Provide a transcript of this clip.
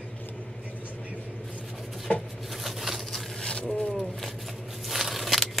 Oh.